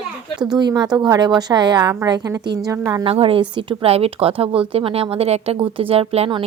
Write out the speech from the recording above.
তো দুই মা তো ঘরে বসায়, আমরা এখানে তিনজন রান্নাঘরে এসেছি একটু প্রাইভেট কথা বলতে। মানে আমাদের একটা ঘুরতে যাওয়ার প্ল্যান অনেক।